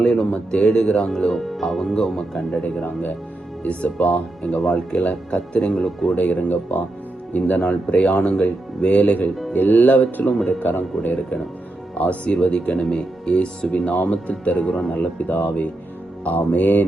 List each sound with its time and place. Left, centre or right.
0.0 s speech: centre
1.8 s speech: centre
3.6 s speech: left
5.7 s speech: centre
6.1 s speech: left
7.6 s speech: left
9.5 s speech: left
10.4 s speech: left
11.9 s speech: left
14.9 s speech: left
16.2 s speech: left